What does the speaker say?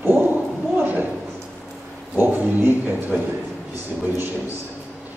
Бог может. Бог великое творит, если мы решимся.